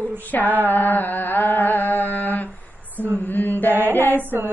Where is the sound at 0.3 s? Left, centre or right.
Left.